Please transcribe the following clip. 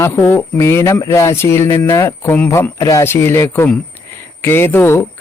രാഹു മീനം രാശിയിൽ നിന്ന് കുംഭം രാശിയിലേക്കും കേതു